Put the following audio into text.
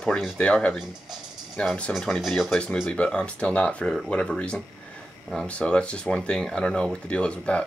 Reporting that they are having 720 video play smoothly, but I'm still not for whatever reason. So that's just one thing. I don't know what the deal is with that.